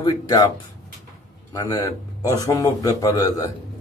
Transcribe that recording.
খুবই টাফ, মানে অসম্ভব ব্যাপার হয়ে যায়।